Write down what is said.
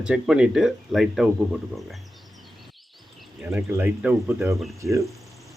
Check பண்ணிவிட்டு லைட்டாக உப்பு போட்டுக்கோங்க. எனக்கு லைட்டாக உப்பு தேவைப்பட்டுச்சு.